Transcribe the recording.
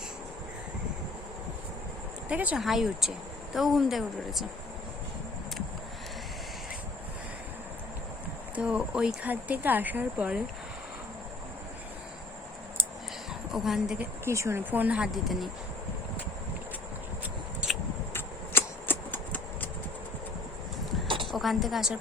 দেখেছো হাই উঠছে, তো ঘুম থেকে উঠে উঠেছে। তো ওইখান থেকে আসার পরে ওখান থেকে কিছু না, ফোন হাত দিতে নেই। ওখান থেকে আসার।